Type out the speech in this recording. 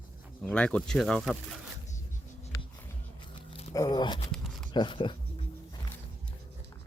ลองไล่กดเชือกเอาครับ